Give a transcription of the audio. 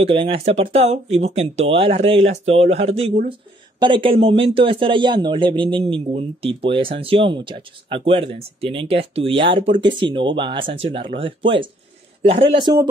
Que vengan a este apartado y busquen todas las reglas, todos los artículos, para que al momento de estar allá no les brinden ningún tipo de sanción, muchachos. Acuérdense, tienen que estudiar porque si no van a sancionarlos después. Las reglas son un